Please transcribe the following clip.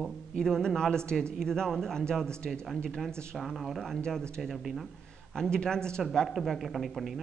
இது வந்து 4 ஸ்டேஜ், இதுதான் வந்து அஞ்சாவது stage. 5 transistor on ஆகிற அஞ்சாவது ஸ்டேஜ் அப்படின்னா 5 transistor back to பேக்கில் கனெக்ட் பண்ணிங்கன்னா.